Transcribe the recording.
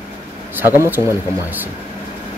Saka muchungmani khe omo hai se.